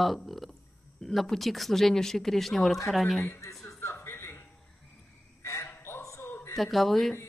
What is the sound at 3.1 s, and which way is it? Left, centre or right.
Speech, left.